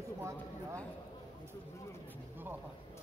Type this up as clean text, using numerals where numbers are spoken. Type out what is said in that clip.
Смотри, а? Да.